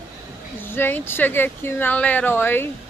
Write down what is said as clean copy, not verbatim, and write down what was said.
Gente, cheguei aqui na Leroy.